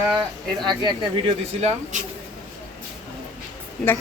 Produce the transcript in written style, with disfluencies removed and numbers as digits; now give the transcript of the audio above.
এর আগে একটা ভিডিও দিছিলাম।